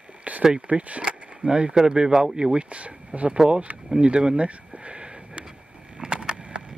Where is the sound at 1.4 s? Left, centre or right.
Right.